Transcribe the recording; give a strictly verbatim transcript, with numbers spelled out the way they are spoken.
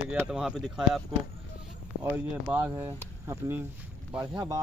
गया तो वहाँ पे दिखाया आपको। और ये बाग है अपनी, बढ़िया बाग।